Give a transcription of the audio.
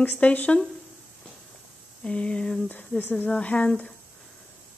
Station, and this is a hand.